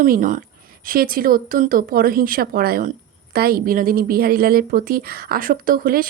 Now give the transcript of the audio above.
নয়, সে ছিল অত্যন্ত পরহিংসা পরায়ণ। তাই বিনোদিনী বিহারীলালের প্রতি আসক্ত হলে।